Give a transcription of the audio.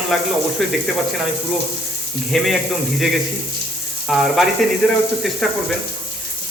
লাগলো অবশ্যই দেখতে পাচ্ছেন আমি পুরো ঘেমে একদম ভিজে গেছি। আর বাড়িতে নিজেরাও একটু চেষ্টা করবেন।